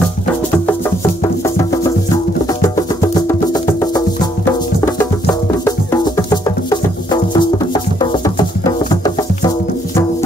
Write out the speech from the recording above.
(no speech)